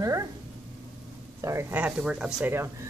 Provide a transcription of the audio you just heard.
Sorry, I have to work upside down.